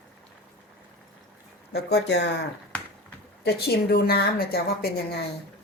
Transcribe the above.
แล้วก็จะชิมดูน้ำนะจ๊ะว่าเป็นยังไง